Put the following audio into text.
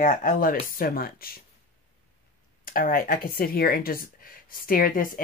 I love it so much. All right, I could sit here and just stare at this.